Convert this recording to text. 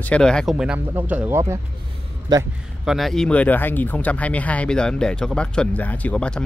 Xe đời 2015 vẫn hỗ trợ trả góp nhé. Đây, còn i10 đời 2022 bây giờ em để cho các bác chuẩn giá chỉ có.